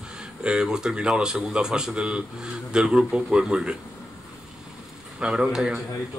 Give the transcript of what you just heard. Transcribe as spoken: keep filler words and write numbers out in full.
Eh, hemos terminado la segunda fase del, del grupo, pues muy bien. Una pregunta, Iván.